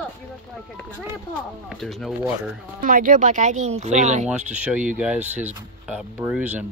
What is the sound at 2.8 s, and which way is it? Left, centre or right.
Speech, right.